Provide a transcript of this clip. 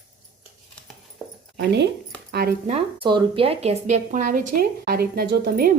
અને આ રીતના 100 રૂપિયા કેશબેક પણ આવે છે. આ રીતના જો તમે.